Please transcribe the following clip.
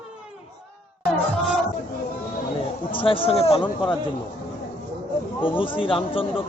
মানে উৎসাহের সঙ্গে পালন করার জন্য প্রভু শ্রী রামচন্দ্র।